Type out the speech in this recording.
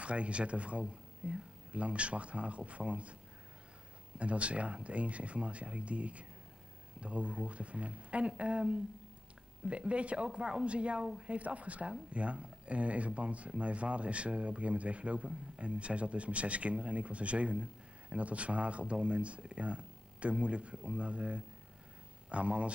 Vrijgezette vrouw. Ja. Lang zwart haar, opvallend. En dat is, ja, de enige informatie eigenlijk die ik daarover gehoord heb van hem. En weet je ook waarom ze jou heeft afgestaan? Ja, in verband, mijn vader is op een gegeven moment weggelopen. En zij zat dus met 6 kinderen en ik was de zevende. En dat was voor haar op dat moment, ja, te moeilijk om daar haar man was.